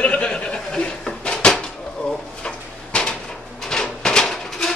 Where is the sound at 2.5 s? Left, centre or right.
Centre.